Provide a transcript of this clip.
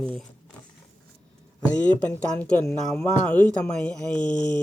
นี่ อันนี้เป็นการเกริ่นนำว่าเฮ้ยทำไมไอ